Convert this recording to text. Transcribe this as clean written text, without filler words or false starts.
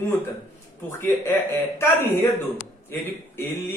Porque cada enredo, ele